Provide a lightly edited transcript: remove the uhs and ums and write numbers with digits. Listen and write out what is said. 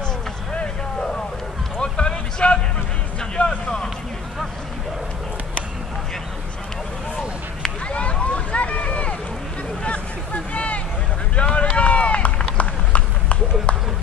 Oh, t'as les 4, petit 4. C'est bien les gars.